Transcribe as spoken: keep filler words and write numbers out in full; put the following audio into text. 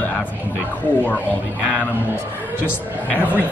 The African decor, all the animals, just everything.